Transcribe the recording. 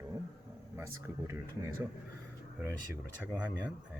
마스크 고리를 통해서 이런 식으로 착용하면.